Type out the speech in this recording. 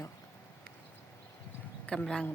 กำลัง